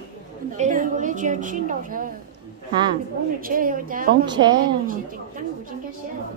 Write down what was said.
Hả? Bóng chế.